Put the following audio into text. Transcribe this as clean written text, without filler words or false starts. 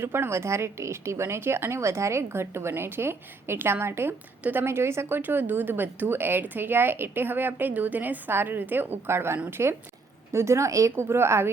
પણ વધારે ટેસ્ટી બને છે અને વધારે ઘટ્ટ બને છે એટલા માટે. તો તમે જોઈ શકો છો, દૂધ બધું એડ થઈ જાય એટલે હવે આપણે દૂધને સારી રીતે ઉકાળવાનું છે. દૂધનો એક ઉભરો આવી.